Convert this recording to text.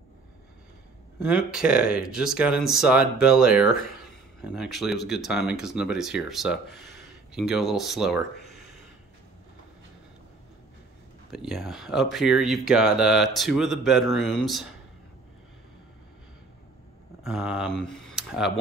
Okay, just got inside Beallair, and actually it was good timing because nobody's here, so you can go a little slower. But yeah, up here you've got two of the bedrooms.